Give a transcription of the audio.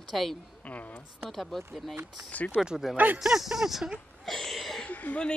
Time. It's not about the night. Sikwe to the night. Mbona?